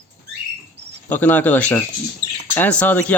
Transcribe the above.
Bakın arkadaşlar, en sağdaki.